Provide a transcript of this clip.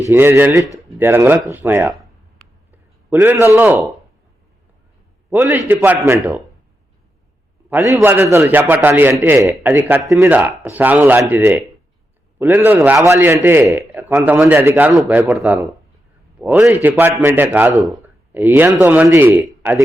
Senior journalist Derangula Krishnaiah. పులివెందుల్లో police department పదవి బాధ్యతలు చేపట్టాలి అంటే అది కత్తి మీద సాము లాంటిదే. పులివెందులకు రావాలి అంటే కొంతమంది అధికారులు భయపడతారు. పోలీస్ డిపార్ట్మెంటే కాదు, ఎంతోమంది.